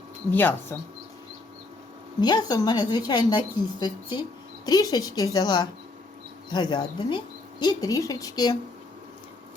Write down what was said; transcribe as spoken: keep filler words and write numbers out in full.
М'ясо. М'ясо в мене, звичайно, на кісточці. Трішечки взяла говядини і трішечки.